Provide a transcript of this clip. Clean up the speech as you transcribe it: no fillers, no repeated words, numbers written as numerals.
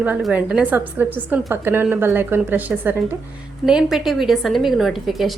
వాళ్ళు వెంటనే సబ్స్క్రైబ్ చేసుకుని పక్కనే ఉన్న bell icon press చేశారంటే నేను పెట్టే వీడియోస్ అన్నీ మీకు నోటిఫికేషన్.